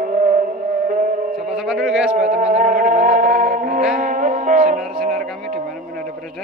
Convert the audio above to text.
Sapa-sapa dulu guys buat teman-teman di mana berada, sinar-sinar kami di mana pun Anda berada.